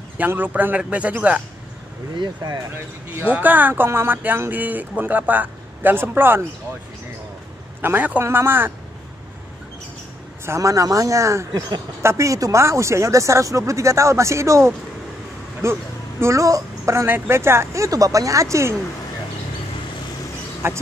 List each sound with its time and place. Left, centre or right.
0.2 s speech: right
2.1 s speech: right
2.7 s speech: right
7.8 s speech: right
10.4 s speech: right
20.6 s speech: right